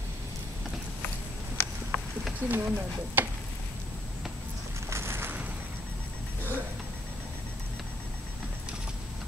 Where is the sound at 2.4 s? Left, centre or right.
Right.